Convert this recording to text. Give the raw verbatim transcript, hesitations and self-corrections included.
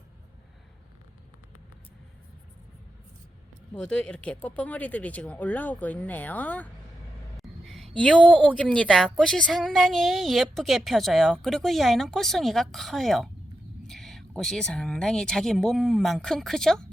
모두 이렇게 꽃봉오리들이 지금 올라오고 있네요. 요옥입니다. 꽃이 상당히 예쁘게 펴져요. 그리고 이 아이는 꽃송이가 커요. 꽃이 상당히 자기 몸만큼 크죠?